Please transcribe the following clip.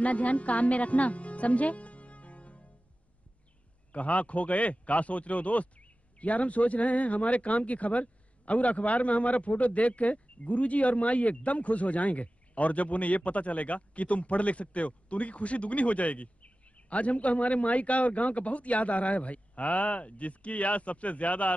अपना ध्यान काम में रखना, समझे? कहाँ खो गए? क्या सोच रहे हो दोस्त? यार हम सोच रहे हैं हमारे काम की खबर और अखबार में हमारा फोटो देख के गुरुजी और माई एकदम खुश हो जाएंगे। और जब उन्हें ये पता चलेगा कि तुम पढ़ लिख सकते हो तो उनकी खुशी दुगनी हो जाएगी। आज हमको हमारे माई का और गांव का बहुत याद आ रहा है भाई। हाँ, जिसकी याद सबसे ज्यादा।